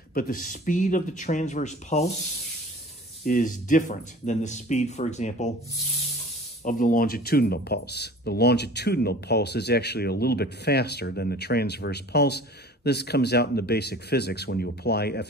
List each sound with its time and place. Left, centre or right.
0.1 s speech: left
3.3 s speech: left
6.6 s speech: left